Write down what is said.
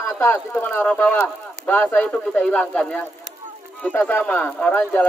Atas, itu mana orang bawah. Bahasa itu kita hilangkan ya. Kita sama, orang jalan.